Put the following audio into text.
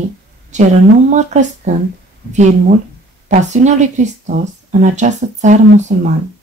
Cer în număr crescând filmul Pasiunea lui Hristos în această țară musulmană.